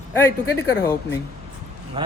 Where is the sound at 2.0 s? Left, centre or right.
Centre.